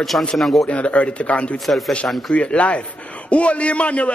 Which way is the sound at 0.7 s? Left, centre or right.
Left.